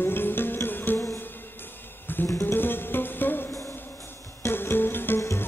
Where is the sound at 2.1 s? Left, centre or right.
Left.